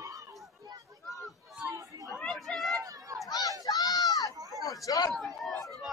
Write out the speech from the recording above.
Come on, Sean.